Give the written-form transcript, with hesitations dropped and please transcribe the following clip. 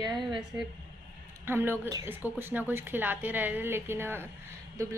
है। वैसे हम लोग इसको कुछ ना कुछ खिलाते रहे, लेकिन दुबला।